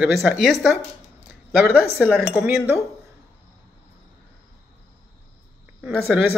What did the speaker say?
Cerveza. Y esta, la verdad, se la recomiendo. Una cerveza.